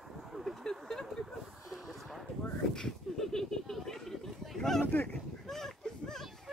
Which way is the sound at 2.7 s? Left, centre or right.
Centre.